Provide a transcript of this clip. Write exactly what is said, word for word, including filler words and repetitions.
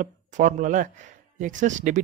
ஃபார்முலாவில் excess debit.